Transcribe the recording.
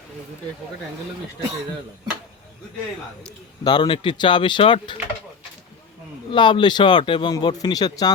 দারুণ একটি চাবি shot, lovely shot এবং বোর্ড ফিনিশের চান্স।